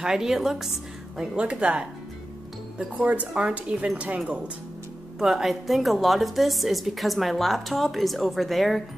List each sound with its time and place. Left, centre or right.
0.0 s a woman's voice: centre
3.0 s speech: right
5.2 s a woman's voice: centre